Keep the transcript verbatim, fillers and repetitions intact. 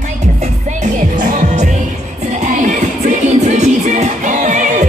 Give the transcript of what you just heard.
Mic 'cause I'm singing. Uh, B to the A, to the E to the G to the A.